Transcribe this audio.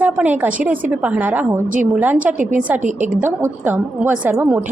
आपण एक अशी रेसिपी पाहणार आहोत जी मुलांच्या टिफिनसाठी एकदम उत्तम व सर्व मोठ्या.